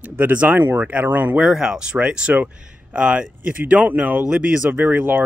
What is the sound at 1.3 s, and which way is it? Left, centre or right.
Speech, centre.